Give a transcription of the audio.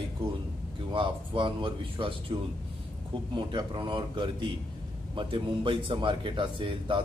ऐकून किंवा अफवांवर विश्वास ठेवून खूप मोठ्या प्रमाणावर गर्दी, मग ते मुंबईचं मार्केट असेल, दादर.